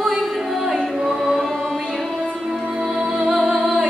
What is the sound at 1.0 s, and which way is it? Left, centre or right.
Singing, centre.